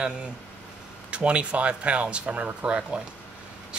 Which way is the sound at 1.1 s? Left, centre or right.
Right.